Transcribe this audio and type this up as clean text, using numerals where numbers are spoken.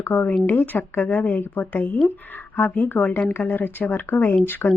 వెండి చక్కగా వేగిపోతాయి. అవి గోల్డెన్ కలర్ వచ్చే వరకు వేయించుకుందాం.